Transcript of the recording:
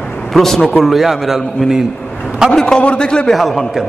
প্রশ্ন করলো, ইয়া আমিরাল মুমিনিন, আপনি কবর দেখলে বেহাল হন কেন?